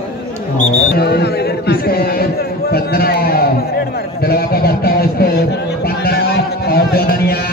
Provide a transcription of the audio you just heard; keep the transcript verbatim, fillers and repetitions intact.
और स्कोर पंद्रह, दलवा का बढ़ता हुआ स्कोर पंद्रह और दोननिया।